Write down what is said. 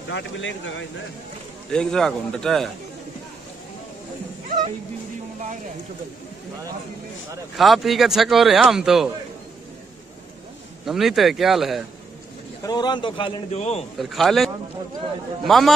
एक जगह कौन डटा है? खा पी के छक हो रहे हैं हम तो। नवनीत है, क्या हाल है? तो खा लेने दो। फिर खा ले मामा।